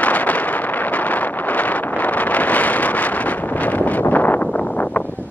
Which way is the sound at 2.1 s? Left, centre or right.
Left.